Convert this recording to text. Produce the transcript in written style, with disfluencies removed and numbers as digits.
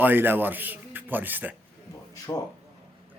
Aile var Paris'te? Çok.